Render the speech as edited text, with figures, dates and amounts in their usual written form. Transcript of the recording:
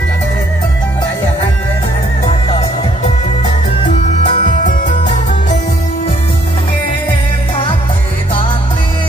Nghe em hát về bạc.